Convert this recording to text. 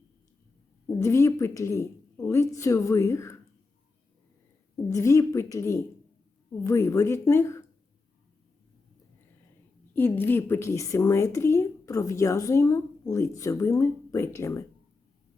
Дві петлі лицьових, дві петлі виворітних і дві петлі симетрії пров'язуємо лицьовими петлями.